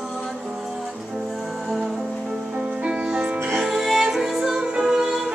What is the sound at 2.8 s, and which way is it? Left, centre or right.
Music, centre.